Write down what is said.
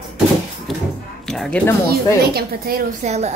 Gotta get them on sale. You making potato salad.